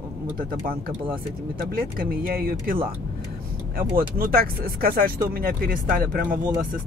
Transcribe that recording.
Вот эта банка была с этими таблетками, я ее пила. Вот, ну так сказать, что у меня перестали прямо волосы.